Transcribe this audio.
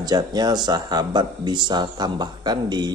Zatnya sahabat bisa tambahkan di